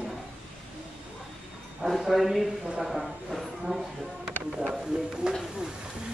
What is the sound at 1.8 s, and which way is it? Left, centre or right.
Speech, centre.